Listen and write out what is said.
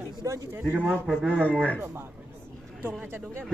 Higa mar 74.